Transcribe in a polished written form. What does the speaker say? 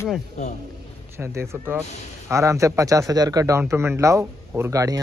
हाँ। अच्छा, देख सकते हो आप, आराम से 50,000 का डाउन पेमेंट लाओ और गाड़ियाँ।